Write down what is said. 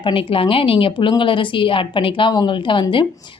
பண்ணிக்கலாங்க. நீங்கள் புழுங்கலரிசி ஆட் பண்ணிக்கலாம். உங்கள்கிட்ட வந்து.